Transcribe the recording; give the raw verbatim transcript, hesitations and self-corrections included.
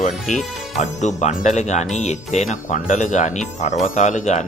అడ్డు బండలు కానీ, ఎత్తైన కొండలు కానీ, పర్వతాలు కానీ.